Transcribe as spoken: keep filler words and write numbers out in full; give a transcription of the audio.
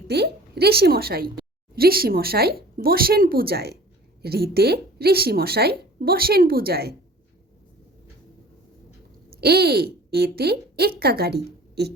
ঋষিমশাই, ঋষিমশাই বসেন পূজায়। ঋতে ঋষিমশাই বসেন পূজায়। এ, এতে এক্কা গাড়ি।